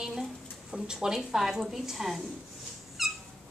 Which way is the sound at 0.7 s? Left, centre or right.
Centre.